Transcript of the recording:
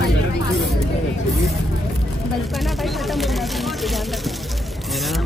बचपना भाई खत्म होना चाहिए। है ना।